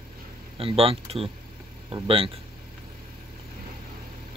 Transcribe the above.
And bank 2 or bank.